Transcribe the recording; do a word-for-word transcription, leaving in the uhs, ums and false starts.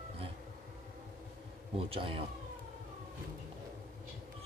ね、もーちゃんよ。